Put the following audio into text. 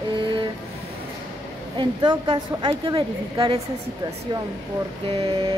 En todo caso, hay que verificar esa situación porque